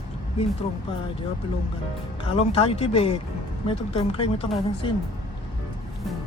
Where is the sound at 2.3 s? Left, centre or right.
Centre.